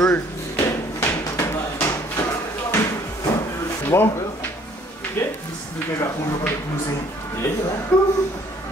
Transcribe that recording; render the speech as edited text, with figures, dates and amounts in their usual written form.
Tudo bom? O quê? Do megafone jogador cozinha. Ele, né?